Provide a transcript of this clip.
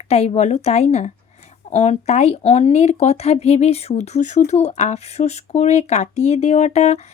একটাই বলো, তাই না? তাই অন্যের কথা ভেবে শুধু শুধু আফসোস করে কাটিয়ে দেওয়াটা।